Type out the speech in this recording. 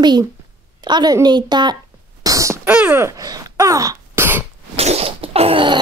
I don't need that.